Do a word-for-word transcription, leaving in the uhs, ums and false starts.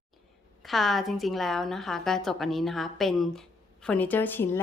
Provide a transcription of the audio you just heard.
ค่ะจริงๆแล้วนะคะ กระจกอันนี้นะคะเป็นเฟอร์นิเจอร์ชิ้น